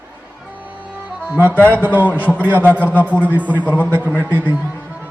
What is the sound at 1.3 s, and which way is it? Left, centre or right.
Speech, right.